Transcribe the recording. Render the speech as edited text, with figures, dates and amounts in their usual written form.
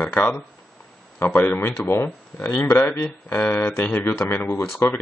Mercado. É um aparelho muito bom. E em breve tem review também no Google Discovery.